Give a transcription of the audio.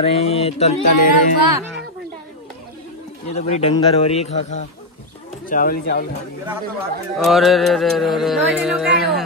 रहे हैं, तलता ले रहे हैं। ये तो बड़ी डंगर हो रही है, खा खा चावल ही चावल खा रही है। और रे रे रे रे।